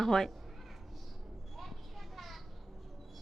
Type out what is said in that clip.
হয়।